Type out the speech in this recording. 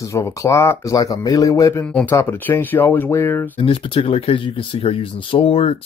Of a clock. It's like a melee weapon on top of the chain she always wears. In this particular case, you can see her using swords.